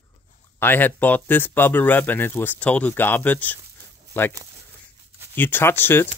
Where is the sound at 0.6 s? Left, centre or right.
Left.